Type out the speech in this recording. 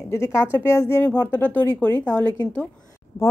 যদি কাঁচা পেঁয়াজ দিয়ে আমি ভর্তাটা তৈরি করি তাহলে কিন্তু